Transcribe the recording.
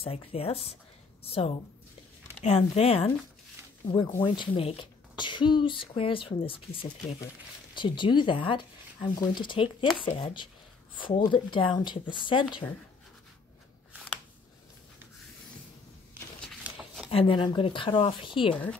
Like this. So, and then we're going to make two squares from this piece of paper. To do that, I'm going to take this edge, fold it down to the center, and then I'm going to cut off here.